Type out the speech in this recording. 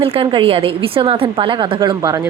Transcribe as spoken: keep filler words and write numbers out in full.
നിൽക്കാൻ കഴിയാതെ വിശ്വനാഥൻ പല കഥകളും പറഞ്ഞു.